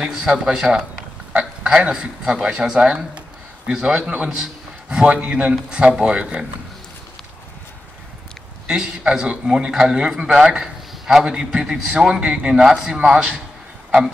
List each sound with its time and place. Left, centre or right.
0.1 s a man's voice: centre
8.6 s a man's voice: centre